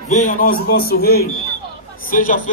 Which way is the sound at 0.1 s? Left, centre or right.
Left.